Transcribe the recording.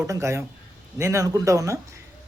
అవటం ఖాయం నేను అనుకుంటా ఉన్నా.